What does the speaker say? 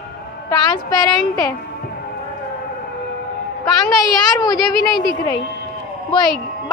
Transparent है। कहाँ गई यार, मुझे भी नहीं दिख रही। वो।